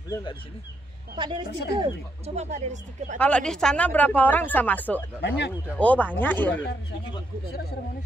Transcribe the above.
Pak Deris Tiga. Coba Pak Deris Tiga, Pak. Kalau di sana berapa orang bisa masuk? Banyak. Oh, banyak ya.